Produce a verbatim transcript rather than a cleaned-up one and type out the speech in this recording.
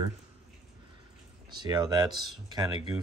See how that's kind of goofy.